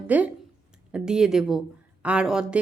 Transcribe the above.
দিয়ে দেব। আর অর্ধেক।